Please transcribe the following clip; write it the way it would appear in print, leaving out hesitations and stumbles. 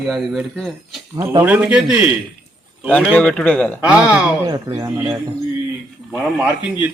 అది పెడితే తోడెందుకేంది? దానికే పెట్టుడే కదా. మనం మార్కింగ్.